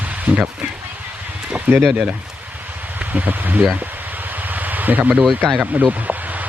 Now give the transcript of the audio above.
นี่ครับ เดี๋ยวเดี๋ยวเดี๋ยวนี่ครับเรือ นี่ครับมาดูใกล้ๆครับมาดู